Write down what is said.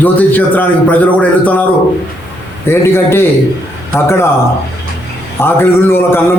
జ్యోతిక్షేత్రానికి ప్రజలు కూడా వెళుతున్నారు. ఏంటికంటే అక్కడ ఆకలి వాళ్ళకి అన్నం.